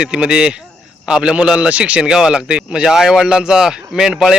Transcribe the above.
शेतीमध्ये आपल्या मुलांना शिक्षण घ्यावं लागते, म्हणजे आई वडिलांचा मेंढपाळ.